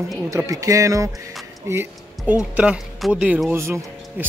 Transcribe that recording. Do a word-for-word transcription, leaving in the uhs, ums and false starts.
Ultra pequeno e ultra poderoso.